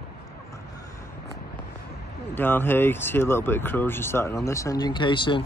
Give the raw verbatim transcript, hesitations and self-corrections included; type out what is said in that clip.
Down here you can see a little bit of corrosion starting on this engine casing.